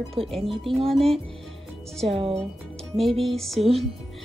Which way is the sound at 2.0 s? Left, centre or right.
Right.